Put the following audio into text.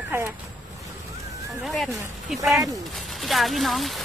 ใครอะ พี่แป้น พี่แป้นพี่ดาพี่น้อง